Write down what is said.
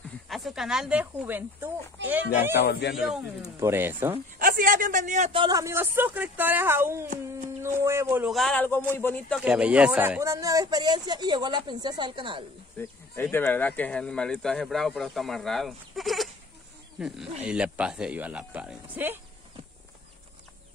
A su canal de Juventud en Ya está volviendo. Acción. Por eso. Así es, bienvenidos a todos los amigos suscriptores a un nuevo lugar, algo muy bonito. Que qué belleza, ahora, una nueva experiencia y llegó la princesa del canal. Sí, es de verdad que ese animalito es bravo, pero está amarrado. Y le pasé yo a la pared. ¿Sí?